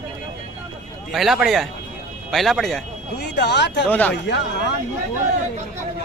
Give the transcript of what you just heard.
पहला पड़ जाए, पहला पड़ जाए। दुई दांत। दो दांत। भैया, हाँ, मुंह खोल के।